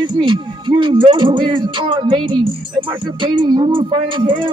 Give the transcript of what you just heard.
Me. You know who is on lady. Like Marsha Beatty, you will find as hell.